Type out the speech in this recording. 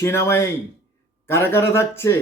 সিনেমায় কারা কারা থাকছে?